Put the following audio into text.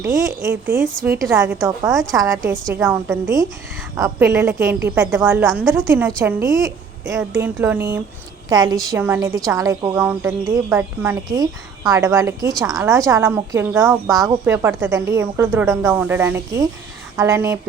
ఇది స్వీట్ రాగి తోప చాలా టేస్టీగా ఉంటుంది. పిల్లలకి ఏంటి పెద్దవాళ్ళు అందరూ తినొచ్చండి. దీంట్లోని కాల్షియం అనేది చాలా ఎక్కువగా ఉంటుంది. బట్ మనకి ఆడవాళ్ళకి చాలా చాలా ముఖ్యంగా బాగా ఉపయోగపడుతుందండి ఎముకలు దృఢంగా ఉండడానికి. అలానే.